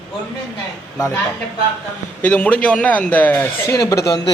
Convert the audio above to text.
நாளைக்கு இது முடிஞ்ச உடனே அந்த சீனு பிரத் வந்து.